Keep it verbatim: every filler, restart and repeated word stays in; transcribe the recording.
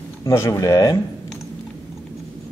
Наживляем.